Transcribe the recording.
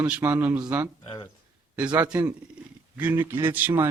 Danışmanlığımızdan. Evet. Zaten günlük iletişim.